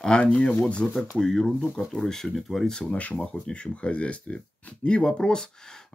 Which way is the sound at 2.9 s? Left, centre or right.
Left.